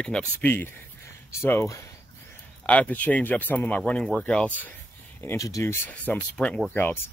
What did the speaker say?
Picking up speed. So I have to change up some of my running workouts and introduce some sprint workouts.